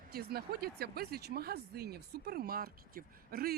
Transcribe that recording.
Знаходяться безліч магазинів, супермаркетів,